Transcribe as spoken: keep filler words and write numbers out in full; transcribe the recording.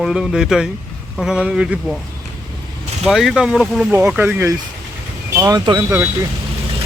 Already ലേറ്റായി. നമുക്ക് എന്നാലും വീട്ടിൽ പോവാം. വൈകിട്ട് നമ്മുടെ ഫുള്ളും ബ്ലോക്കായിരിക്കും ഗൈസ്. അതാണ് ഇത്രയും തിരക്ക്.